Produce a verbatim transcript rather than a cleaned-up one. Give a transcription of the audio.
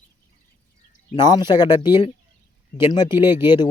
நாம்சகட்டத்தில் ஜென்மத்திலே Ketu.